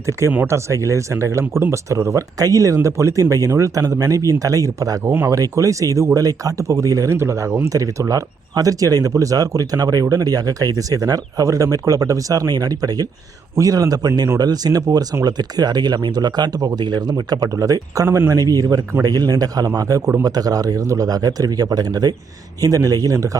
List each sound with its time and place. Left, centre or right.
0.0 s speech: right
5.0 s speech: right
5.3 s speech: right
7.2 s speech: right
7.6 s speech: right
18.3 s speech: right
22.6 s speech: right